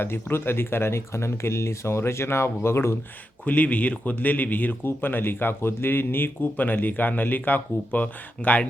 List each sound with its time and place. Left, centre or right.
0.0 s speech: left
3.4 s speech: left